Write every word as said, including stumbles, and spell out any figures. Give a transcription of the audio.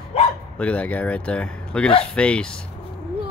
Look at that guy right there. Look at his face.